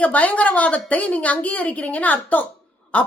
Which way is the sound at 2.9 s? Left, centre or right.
Left.